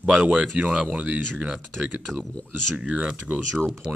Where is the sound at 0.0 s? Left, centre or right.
Right.